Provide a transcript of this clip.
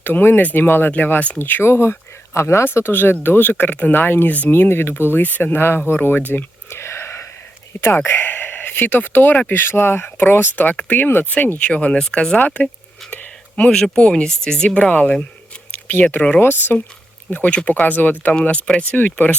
Тому й не знімала для вас нічого. А в нас от уже дуже кардинальні зміни відбулися на городі. І так, фітофтора пішла просто активно, це нічого не сказати. Ми вже повністю зібрали П'єтро Россу. Не хочу показувати, там у нас працюють.